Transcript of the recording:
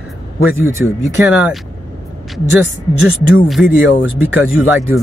with YouTube. You cannot just do videos because you like doing